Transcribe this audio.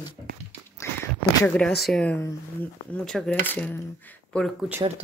Muchas gracias, muchas gracias por escuchar.